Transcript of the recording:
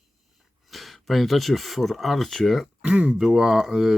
Pamiętacie, w Forarcie była